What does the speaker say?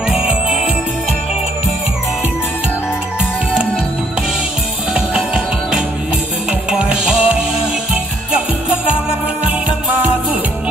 พี่เป็นนกไวทอง ยังขนองละเมือนนั้นมาถึง